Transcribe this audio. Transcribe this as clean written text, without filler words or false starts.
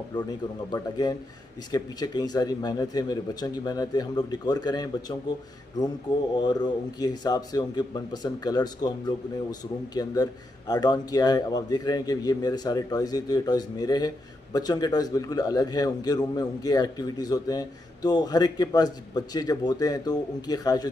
Upload नहीं करूँगा। But again इसके पीछे कई सारी मेहनत है, मेरे बच्चों की मेहनत है। हम लोग डेकोर करें हैं बच्चों को, रूम को, और उनके हिसाब से उनके मनपसंद कलर्स को हम लोग ने उस रूम के अंदर ऐड ऑन किया है। अब आप देख रहे हैं कि ये मेरे सारे टॉयज़ हैं, तो ये टॉयज़ मेरे हैं, बच्चों के टॉयज़ बिल्कुल अलग है, उनके रूम में उनके एक्टिविटीज़ होते हैं। तो हर एक के पास बच्चे जब होते हैं तो उनकी ख्वाहिश।